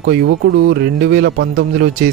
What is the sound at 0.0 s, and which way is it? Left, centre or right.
Speech, right.